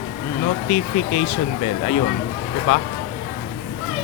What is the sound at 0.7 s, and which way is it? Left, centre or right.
Speech, centre.